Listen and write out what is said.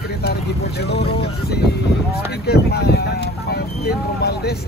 Secretary Gibo Teodoro, si Speaker Martin Romualdez.